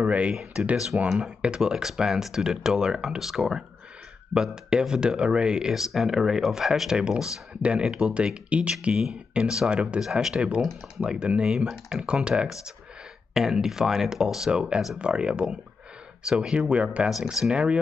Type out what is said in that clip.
Array to this one, it will expand to the dollar underscore. But if the array is an array of hash tables, then it will take each key inside of this hash table, like the name and context, and define it also as a variable. So here we are passing scenario.